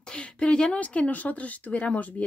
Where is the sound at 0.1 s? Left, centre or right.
Left.